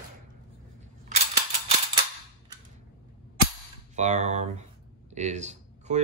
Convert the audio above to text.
Firearm is clear.